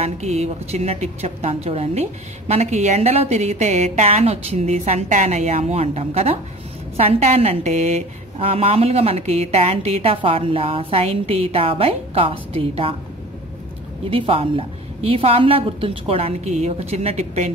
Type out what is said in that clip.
దానికి ఒక చిన్న టిప్ చెప్తాను చూడండి. మనకి ఎండలో తిరిగితే ట్యాన్ వచ్చింది, సన్ ట్యాన్ అయ్యాము అంటాం కదా. సన్ ట్యాన్ అంటే మామూలుగా మనకి tan theta formula sine theta by cos theta, ఇది ఫార్ములా. ఈ ఫార్ములా గుర్తుంచుకోవడానికి ఒక చిన్న టిప్.